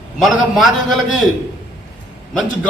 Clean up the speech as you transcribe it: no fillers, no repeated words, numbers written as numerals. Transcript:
మనకు మాదిగలకి మంచి.